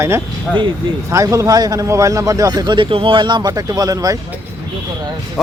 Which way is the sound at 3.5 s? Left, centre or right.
Right.